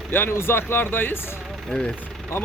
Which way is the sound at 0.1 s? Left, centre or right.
Left.